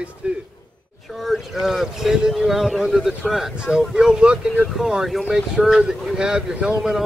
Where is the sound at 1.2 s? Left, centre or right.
Centre.